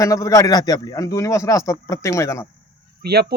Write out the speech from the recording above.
Final गाडी राहते आपली आणि दोन्ही वासरं असतात प्रत्येक मैदानात. या.